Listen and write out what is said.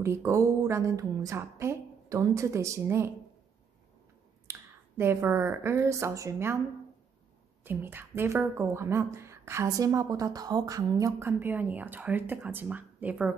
우리 go라는 동사 앞에 don't 대신에 never을 써주면 됩니다. Never go 하면 가지마보다 더 강력한 표현이에요. 절대 가지마. Never.